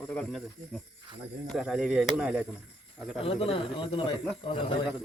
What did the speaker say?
আল্লাহ তো না, আল্লাহ তো না ভাই।